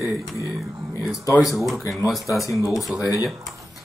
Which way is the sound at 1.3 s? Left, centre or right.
Left.